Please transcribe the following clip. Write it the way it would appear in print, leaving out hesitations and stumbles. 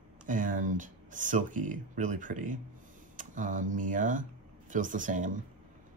And silky, really pretty. Mia feels the same.